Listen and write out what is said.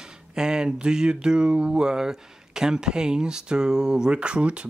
And do you do campaigns to recruit